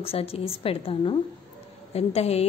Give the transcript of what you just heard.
ఒకసారి చేసి పెడతాను. ఎంత హెయిర్.